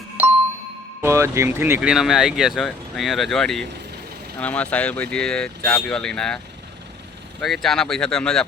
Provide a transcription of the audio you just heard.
તો જીમથી નીકળીને અમે આવી ગયા છે અહીંયા રજવાડી અને અમારા સાહિલભાઈ જે ચા પીવા લઈને આવ્યા. બાકી ચાના પૈસા તો એમને જ.